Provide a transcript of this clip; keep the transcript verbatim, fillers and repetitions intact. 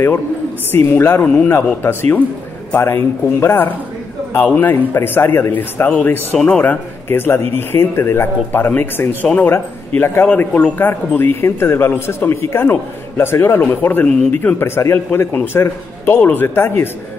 Peor, simularon una votación para encumbrar a una empresaria del estado de Sonora, que es la dirigente de la Coparmex en Sonora, y la acaba de colocar como dirigente del baloncesto mexicano. La señora, a lo mejor del mundillo empresarial, puede conocer todos los detalles.